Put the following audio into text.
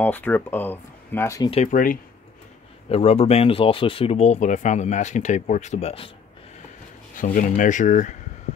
Small strip of masking tape ready. A rubber band is also suitable, but I found that masking tape works the best. So I'm going to measure.